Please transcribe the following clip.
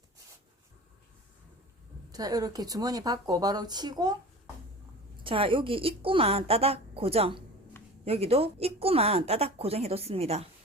자, 이렇게 주머니 받고 오버록 치고, 자, 여기 입구만 따닥 고정. 여기도 입구만 따닥 고정해 뒀습니다.